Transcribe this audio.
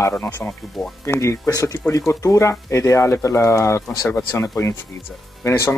Non sono più buoni. Quindi questo tipo di cottura è ideale per la conservazione poi in freezer. Ve ne sono